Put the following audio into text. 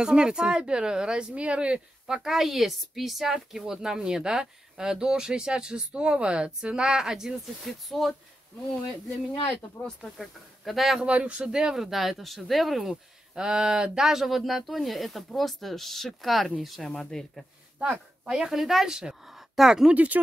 Размеры, Холофайбер, размеры пока есть с 50-ки вот на мне, да, до 66-го, цена 11 500. Ну, для меня это просто как, когда я говорю шедевр, да, это шедевр. Даже в однотоне это просто шикарнейшая моделька. Так, поехали дальше. Так, ну, девчонки.